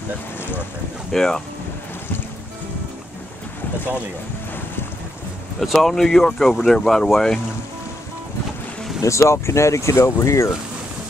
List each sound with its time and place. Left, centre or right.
1.1 s speech: centre
5.6 s speech: centre
9.0 s speech: left